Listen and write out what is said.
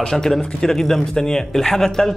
علشان كده ناس كتيرة جدا مستنياه. الحاجة الثالثة.